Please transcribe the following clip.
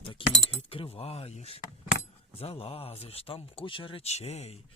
Такий відкриваєш, залазиш, там куча речей.